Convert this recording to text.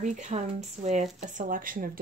Comes with a selection of